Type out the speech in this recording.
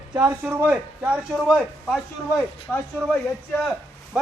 400 रुपये, 400 रुपये, 500 रुपये, 500 रुपये. एच.